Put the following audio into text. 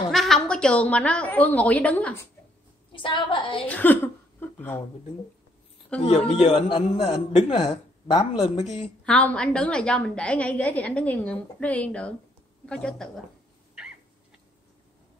Nó không có trường mà nó ưa ngồi với đứng à. Sao vậy? Ngồi với đứng. Bây giờ anh đứng rồi hả? Bám lên mấy cái. Không, anh đứng là do mình để ngay ghế thì anh đứng yên được. Có chỗ tựa.